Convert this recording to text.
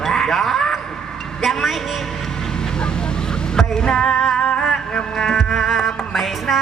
ยัง ยังไม่นี่ ใบหน้างามงามๆไม่น่า